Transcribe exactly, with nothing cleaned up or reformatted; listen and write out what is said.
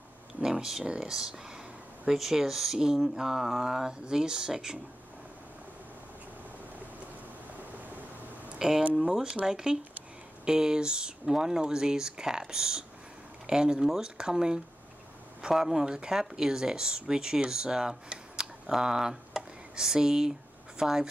Let me show this, which is in, uh, this section, and most likely is one of these caps. And the most common problem of the cap is this, which is, uh, uh, C five.